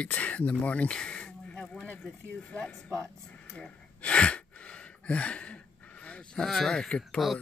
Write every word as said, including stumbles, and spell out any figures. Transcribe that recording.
In the morning. And we have one of the few flat spots here. Yeah. That's right, I could pull.